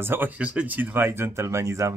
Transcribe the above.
Okazało się, że ci dwaj dżentelmeni za